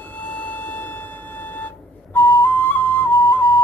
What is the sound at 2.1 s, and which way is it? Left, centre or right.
Flute, left.